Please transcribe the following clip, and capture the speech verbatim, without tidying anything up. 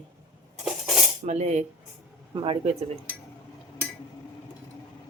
మళ్ళీ మాడిపోతుంది.